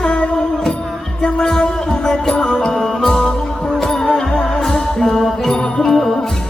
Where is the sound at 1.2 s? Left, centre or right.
Left.